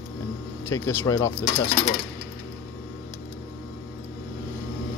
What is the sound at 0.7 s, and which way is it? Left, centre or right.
Speech, centre.